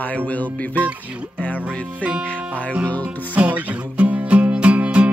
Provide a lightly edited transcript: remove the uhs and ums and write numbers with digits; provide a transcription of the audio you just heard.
I will be with you, everything I will do for you.